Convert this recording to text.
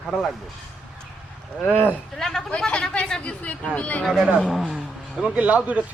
খাটা লাগবে। তাহলে আমরা কোনো কথা না কয়ে কিছু একটু মিলাই। এবং কি লাউ দুইটা।